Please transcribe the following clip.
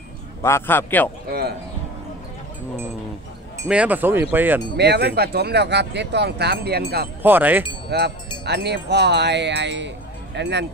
ปลาคาบแก้ว เออ แม่ผสมอีกไปอัน แม่มันผสมแล้วครับ ติดท้อง 3 เดือนครับ พ่อไหน ครับ อันนี้พ่อไอ้อันนั้น